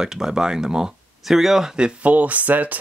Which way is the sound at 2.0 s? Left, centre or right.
Right.